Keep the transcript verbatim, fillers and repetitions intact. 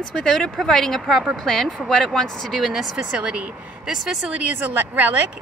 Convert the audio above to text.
Without it providing a proper plan for what it wants to do in this facility. This facility is a relic.